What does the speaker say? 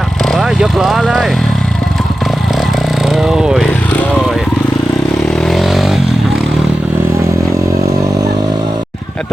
เฮ้ยยกล้อเลย โอ้ยโอ้ย.